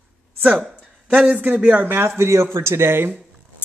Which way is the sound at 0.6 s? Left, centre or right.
Right.